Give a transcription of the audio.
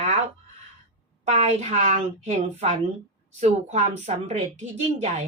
ว ปลายทางแห่งฝันสู่ความสำเร็จที่ยิ่งใหญ่